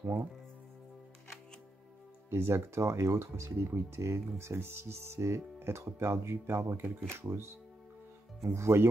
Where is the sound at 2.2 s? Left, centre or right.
Right.